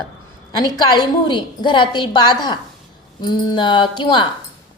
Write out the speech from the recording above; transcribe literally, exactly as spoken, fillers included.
आणि काळी मोहरी घरातील बाधा किंवा.